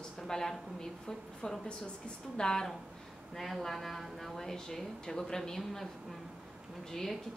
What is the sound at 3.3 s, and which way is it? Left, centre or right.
Speech, centre.